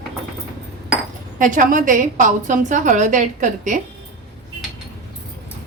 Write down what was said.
ह्याच्यामध्ये पाव चमचा हळद ॲड करते.